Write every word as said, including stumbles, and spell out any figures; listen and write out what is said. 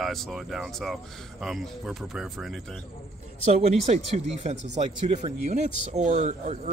Slow it down. So um, we're prepared for anything. So when you say two defenses, like two different units, or, or,